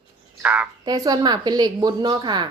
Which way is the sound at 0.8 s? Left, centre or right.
Centre.